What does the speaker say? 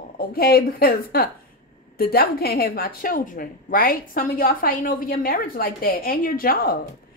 Okay? Because the devil can't have my children, right? Some of y'all fighting over your marriage like that and your job.